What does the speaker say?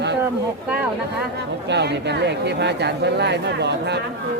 เติม69นะคะ 69นี่เป็นเลขที่พระอาจารย์เพิ่นไล่มาบอกครับ